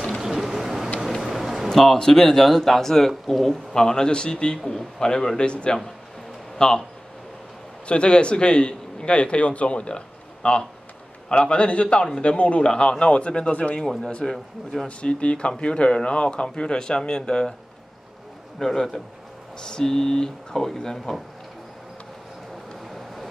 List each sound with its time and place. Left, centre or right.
0.2 s vehicle: centre
1.2 s music: centre
1.7 s speech: centre
7.8 s a man's voice: left
13.7 s speech: centre
14.3 s speech: centre
14.9 s speech: left
18.6 s speech: centre
22.8 s vehicle: centre